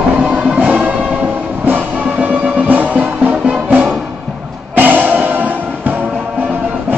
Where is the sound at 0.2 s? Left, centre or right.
Centre.